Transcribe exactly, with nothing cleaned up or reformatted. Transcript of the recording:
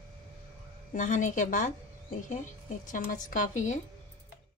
नहाने के बाद। देखिए एक चम्मच काफ़ी है।